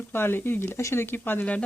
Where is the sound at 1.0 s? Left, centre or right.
Left.